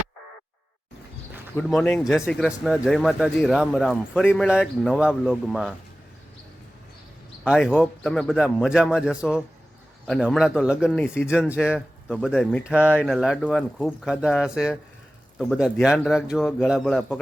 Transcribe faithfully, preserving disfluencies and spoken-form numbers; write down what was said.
Good morning, જય શ્રી કૃષ્ણ, જય માતાજી, રામ રામ. ફરી મળ્યા એક નવા વ્લોગમાં. I hope તમે બધા મજામાં જ હશો. અને હમણાં તો લગ્નની સિઝન છે, તો બધા મીઠાઈ અને લાડવાન ખૂબ ખાધા હશે, તો બધા ધ્યાન રાખજો, ગળા બળા પકડ.